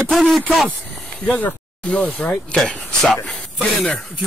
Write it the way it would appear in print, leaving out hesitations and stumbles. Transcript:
Put me in cuffs. You guys are, you know this, right? Okay, stop. Get in there.